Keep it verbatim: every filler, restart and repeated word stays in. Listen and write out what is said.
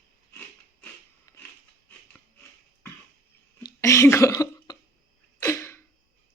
ऐ गं.